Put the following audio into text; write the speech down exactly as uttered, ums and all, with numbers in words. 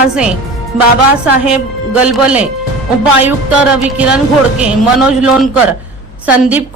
हसे, बाबासाहेब गलबले, उपायुक्त रविकिरण घोडके, मनोज लोणकर, संदीप.